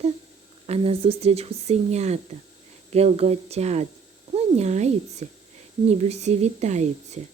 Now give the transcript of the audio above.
А назустріч гусенята гелготять, клоняються, ніби всі вітаються.